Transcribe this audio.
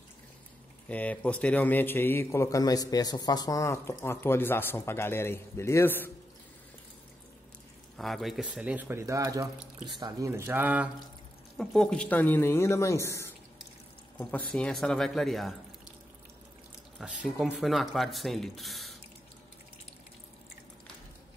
Posteriormente aí, colocando mais peças, eu faço uma atualização pra galera aí, beleza? Água aí com excelente qualidade, ó, cristalina já. Um pouco de tanina ainda, mas com paciência ela vai clarear. Assim como foi no aquário de 100 litros.